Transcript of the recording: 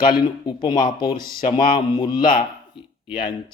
उपमहापौर शमा मुल्ला यांच्या.